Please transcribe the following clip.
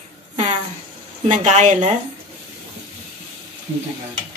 இந்த காயலை.